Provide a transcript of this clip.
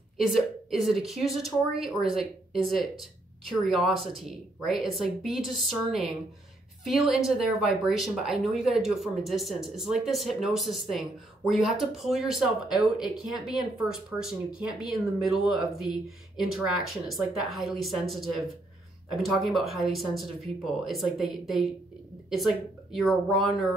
Is it accusatory or is it curiosity, right? It's like, be discerning, feel into their vibration, but I know you got to do it from a distance. It's like this hypnosis thing where you have to pull yourself out. It can't be in first person. You can't be in the middle of the interaction. It's like that highly sensitive. I've been talking about highly sensitive people. It's like it's like you're a raw nerve.